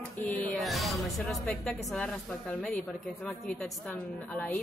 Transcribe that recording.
I amb això respecte que s'ha de respectar el medi, perquè fem activitats tant a la